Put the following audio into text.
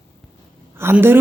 అందరూ.